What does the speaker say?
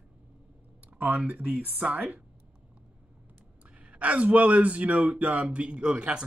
on the side, as well as, you know, the cast and